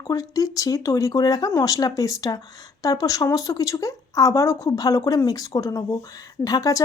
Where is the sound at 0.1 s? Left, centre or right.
Left.